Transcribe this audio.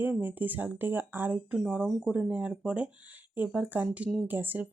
মেথি শাকটাকে আর একটু নরম করে নেওয়ার পরে এবার কন্টিনিউ গ্যাসের।